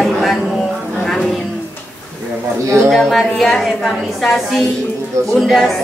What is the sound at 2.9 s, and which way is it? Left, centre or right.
A woman's voice, centre.